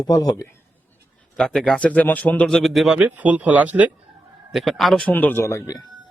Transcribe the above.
ফল হবে। তাতে গাছের যেমন সৌন্দর্য বৃদ্ধি পাবে, ফুল ফল আসলে দেখবেন আরো সৌন্দর্য লাগবে।